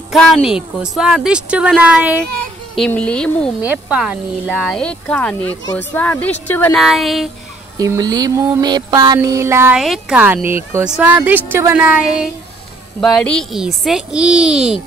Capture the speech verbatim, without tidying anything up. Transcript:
खाने को स्वादिष्ट बनाए। इमली मुंह में पानी लाए, खाने को स्वादिष्ट बनाए। इमली मुंह में पानी लाए, खाने को स्वादिष्ट बनाए। बड़ी ई से ईख।